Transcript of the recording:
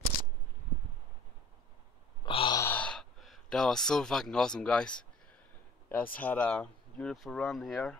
That was so fucking awesome, guys. I just had a beautiful run here.